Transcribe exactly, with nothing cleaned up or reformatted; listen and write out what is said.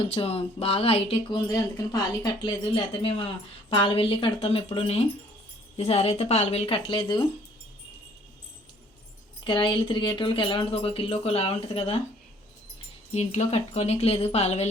కొంచెం బాగా హైట్ ఎక్కువ ఉంది, అందుకని పాలి కట్టలేదు. లేకపోతే మేము పాలవెల్లి కడతాం ఎప్పుడుని. ఈసారి అయితే పాలవెల్లి కట్టలేదు. కిరాయిలు తిరిగేటోళ్ళకి ఎలా ఉంటుంది, ఒక్కొక్క ఇల్లు ఒకలా ఉంటుంది కదా. ఇంట్లో కట్టుకోనికి లేదు పాలవెల్లి.